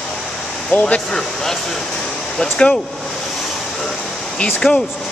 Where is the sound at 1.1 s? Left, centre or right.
Centre.